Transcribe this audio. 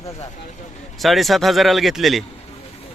7,500ला घेतलेली.